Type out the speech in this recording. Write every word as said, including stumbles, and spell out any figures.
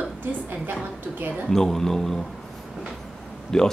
This and that one together? No, no, no. They all.